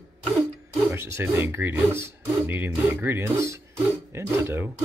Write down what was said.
I should say the ingredients. Kneading the ingredients into dough.